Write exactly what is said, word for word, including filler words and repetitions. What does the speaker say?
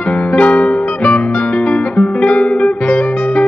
(no speech)